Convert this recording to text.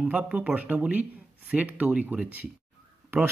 সম্ভাব্য প্রশ্নাবলী সেট তৈরি করেছি।